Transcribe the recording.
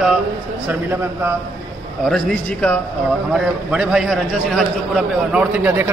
Sharmila ma'am का, रजनीश जी का, हमारे बड़े भाई हैं रंजन सिन्हा जी जो पूरा नॉर्थ इंडिया देख।